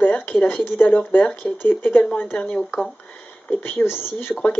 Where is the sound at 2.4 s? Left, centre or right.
Centre.